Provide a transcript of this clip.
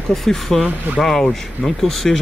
Nunca fui fã da Audi, não que eu seja